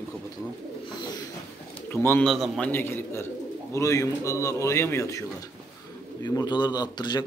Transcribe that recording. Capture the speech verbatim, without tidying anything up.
Kapatalım. Dumanlardan manyak herifler. Burayı yumurtladılar, oraya mı yatıyorlar? Yumurtaları da attıracak.